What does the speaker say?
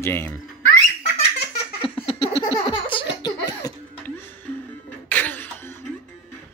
Game.